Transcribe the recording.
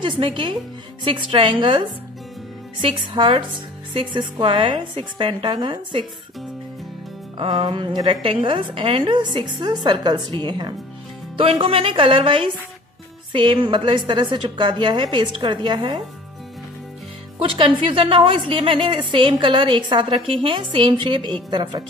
जिसमें कि 6 triangles, 6 hearts, 6 square, 6 pentagon, 6 rectangles and 6 circles लिए हैं। तो इनको मैंने colour wise same मतलब इस तरह से चिपका दिया है, पेस्ट कर दिया है। कुछ कंफ्यूजन ना हो इसलिए मैंने सेम कलर एक साथ रखे हैं, सेम शेप एक तरफ रखी।